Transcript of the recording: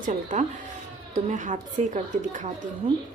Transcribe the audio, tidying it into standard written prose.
चलता, तो मैं हाथ से ही करके दिखाती हूँ।